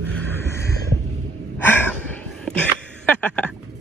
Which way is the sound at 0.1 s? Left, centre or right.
Centre.